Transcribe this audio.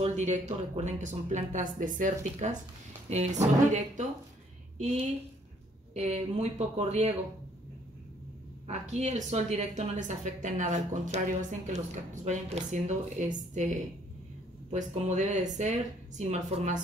Sol directo, recuerden que son plantas desérticas, sol directo y muy poco riego. Aquí el sol directo no les afecta en nada, al contrario, hacen que los cactus vayan creciendo pues como debe de ser, sin malformación.